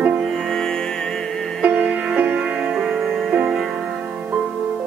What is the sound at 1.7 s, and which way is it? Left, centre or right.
Music, centre.